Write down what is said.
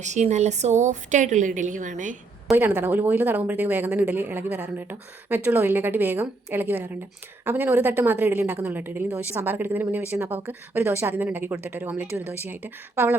ദോശയും നല്ല സോഫ്റ്റായിട്ടുള്ള ഇഡലിയുമാണേ. ഓയിലാണ് തടവ്. ഒലിവ് ഓയിൽ തടവുമ്പോഴത്തേക്ക് വേഗം തന്നെ ഇഡലി ഇളകി വരാറുണ്ട് കേട്ടോ. മറ്റുള്ള ഓയിലിനെക്കാട്ടി വേഗം ഇളകി വരാറുണ്ട്. അപ്പോൾ ഞാൻ ഒരു തട്ട് മാത്രമേ ഇഡലി ഉണ്ടാക്കുന്നുള്ളൂ കേട്ടോ. ഇഡലി ദോശ സാമ്പാറൊക്കെ എടുക്കുന്നതിന് മുന്നേ വിശന്ന് അപ്പോൾ അവൾക്ക് ഒരു ദോശ ആദ്യം തന്നെ ഉണ്ടാക്കി കൊടുത്തിട്ട് ഒരു ഓംലെറ്റ് ഒരു ദോശയായിട്ട്. അപ്പോൾ അവൾ.